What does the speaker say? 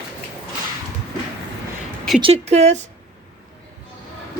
Küçük kız.